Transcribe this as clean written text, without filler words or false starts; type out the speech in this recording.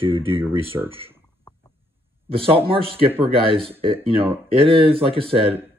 To do your research. The Saltmarsh Skipper, guys, it is, like I said,